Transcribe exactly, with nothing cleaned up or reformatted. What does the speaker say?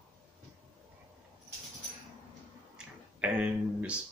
And